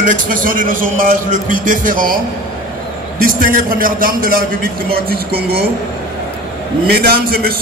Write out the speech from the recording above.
L'expression de nos hommages le plus déférent, distinguée première dame de la République démocratique du Congo, Mesdames et Messieurs.